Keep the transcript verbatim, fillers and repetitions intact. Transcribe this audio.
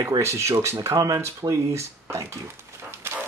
Make racist jokes in the comments, please. Thank you.